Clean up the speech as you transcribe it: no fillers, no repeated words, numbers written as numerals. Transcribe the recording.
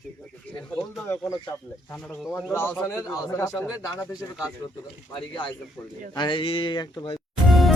গোল দেবে, কোনো চাপ নেই। তোমার আহসানের সঙ্গে ডান হাত হিসেবে কাজ করতে বাড়ি গিয়ে আইএসএফ করবে। আর এই একটা ভাই।